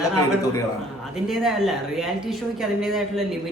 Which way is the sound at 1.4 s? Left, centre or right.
Centre.